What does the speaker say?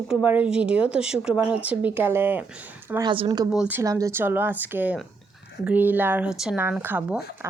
শুক্রবারের ভিডিও। তো শুক্রবার হচ্ছে বিকালে আমার হাজব্যান্ডকে বলছিলাম যে চলো আজকে গ্রিল আর হচ্ছে নান খাবো।